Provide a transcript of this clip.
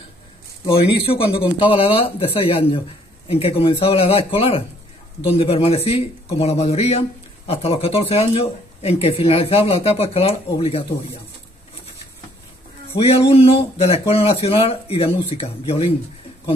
Los inicios cuando contaba la edad de 6 años, en que comenzaba la edad escolar, donde permanecí, como la mayoría, hasta los 14 años en que finalizaba la etapa escolar obligatoria. Fui alumno de la Escuela Nacional y de Música, violín.